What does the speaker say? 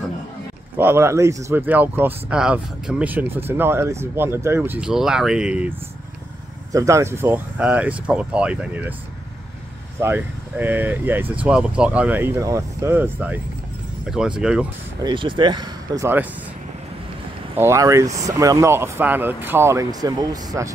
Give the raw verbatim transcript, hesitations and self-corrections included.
Right, well that leaves us with the Old Cross out of commission for tonight. This is one to do, which is Larry's. So we've done this before. Uh, it's a proper party venue, this. So, uh, yeah, it's a twelve o'clock owner, even on a Thursday, according to Google. And it's just here, looks like this. Larry's. I mean, I'm not a fan of the Carling symbols. That's